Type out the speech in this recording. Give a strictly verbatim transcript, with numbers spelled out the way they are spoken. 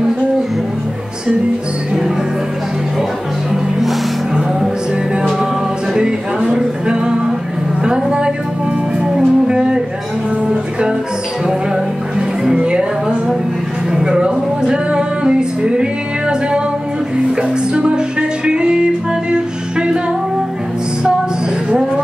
Даже цветет, как звезды ярко тайною горят, как сумрак неба, грозен и серьезен, как сумасшедший по вершинам сосен.